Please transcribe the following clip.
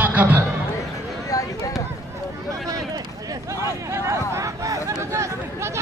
ताकत है।